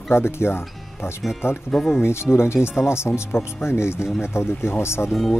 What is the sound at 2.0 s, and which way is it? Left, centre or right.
Speech, left.